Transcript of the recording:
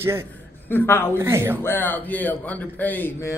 Yet? Nah, we did. Wow, yeah, I'm underpaid, man.